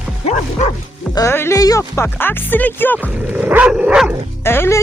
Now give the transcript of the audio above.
Öyle yok bak, aksilik yok. Öyle.